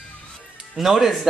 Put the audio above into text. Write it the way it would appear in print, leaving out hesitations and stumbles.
Notice